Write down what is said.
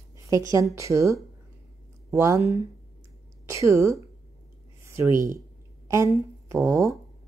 Section 2, 1, 2, 3, and 4.